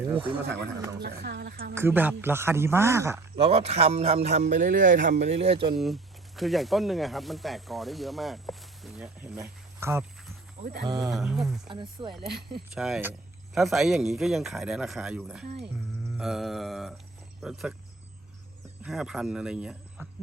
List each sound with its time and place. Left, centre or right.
0.8 s a man's voice: centre
1.0 s a woman's voice: right
1.7 s a man's voice: centre
3.4 s speech: right
5.7 s speech: centre
10.6 s speech: right
10.8 s a man's voice: centre
11.1 s speech: centre
11.7 s speech: centre
12.7 s speech: centre
18.8 s speech: centre